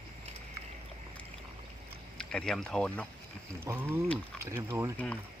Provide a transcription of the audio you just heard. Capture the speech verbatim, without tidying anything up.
กระเทียมโทนเนาะ เออกระเทียมโทน อืม